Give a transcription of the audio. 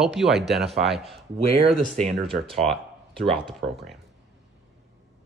Help you identify where the standards are taught throughout the program.